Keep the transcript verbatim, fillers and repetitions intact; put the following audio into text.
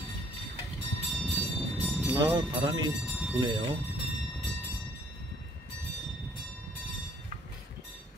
아, 바람이 부네요.